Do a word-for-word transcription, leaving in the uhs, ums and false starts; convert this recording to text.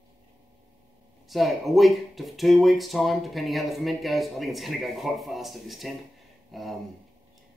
So a week to two weeks time, depending how the ferment goes. I think it's gonna go quite fast at this temp. Um,